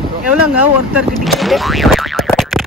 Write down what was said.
எவ்வளோங்க ஒருத்தருக்கு டிக்கெட்டு?